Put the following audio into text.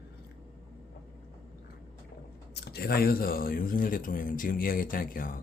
제가 여기서 윤석열 대통령 지금 이야기했잖아요.